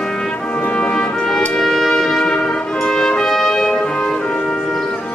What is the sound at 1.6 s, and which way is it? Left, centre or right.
Trumpet, centre.